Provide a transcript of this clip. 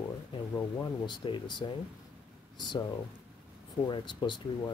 And row 1 will stay the same. So 4x plus 3y.